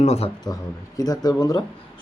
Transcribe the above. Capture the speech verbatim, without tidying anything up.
থাকতে হবে। কি থাকতে হবে বন্ধুরা?